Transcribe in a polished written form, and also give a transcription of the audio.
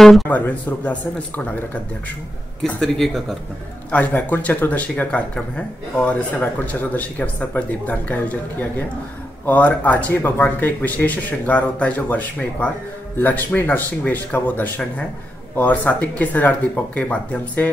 अरविंद स्वरूपदास है, मैं इसको नगर का अध्यक्ष हूँ। किस तरीके का कार्यक्रम? आज वैकुंठ चतुर्दशी का कार्यक्रम है और इसे वैकुंठ चतुर्दशी के अवसर पर दीपदान का आयोजन किया गया। और आज ही भगवान का एक विशेष श्रृंगार होता है जो वर्ष में एक बार लक्ष्मी नरसिंह वेश का वो दर्शन है और साथ ही 21,000 दीपों के माध्यम से।